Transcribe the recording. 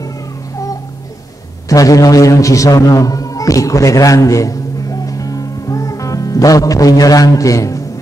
Tra di noi non ci sono piccole e grandi, dotto e ignorante.